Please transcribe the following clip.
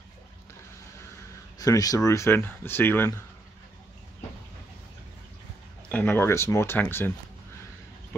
Finish the roof in, the ceiling, and I've got to get some more tanks in.